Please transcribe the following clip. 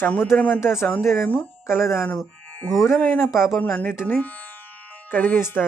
సముద్రమంతా సౌందర్యము కలదానవు. ఘోరమైన పాపములన్నిటినీ కడిగేస్తావు.